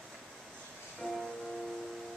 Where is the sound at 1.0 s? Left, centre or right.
Centre.